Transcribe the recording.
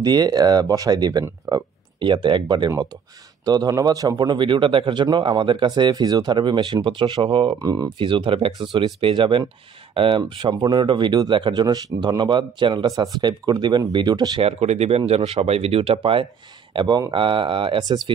দিয়ে বসাই দিবেন ইয়াতে একবারের মতো। তো ধন্যবাদ সম্পূর্ণ ভিডিওটা দেখার জন্য। আমাদের কাছে ফিজিওথেরাপি মেশিনপত্র সহ ফিজিওথেরাপি অ্যাক্সেসরিজ পেয়ে যাবেন। সম্পূর্ণটা ভিডিও দেখার জন্য ধন্যবাদ। চ্যানেলটা সাবস্ক্রাইব করে দিবেন, ভিডিওটা শেয়ার করে দিবেন যেন সবাই ভিডিওটা পায়, এবং SS।